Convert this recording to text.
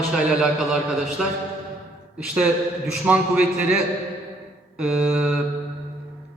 Paşa ile alakalı arkadaşlar. İşte düşman kuvvetleri.